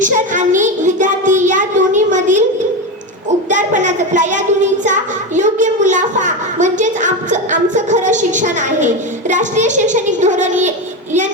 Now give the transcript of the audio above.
शिक्षण आणि विद्यार्थी या दोन्हीमधील उबदारपणा जपला. या दोन्हीचा योग्य मुलाफा म्हणजेच आमचं खरं शिक्षण आहे. राष्ट्रीय शैक्षणिक धोरण.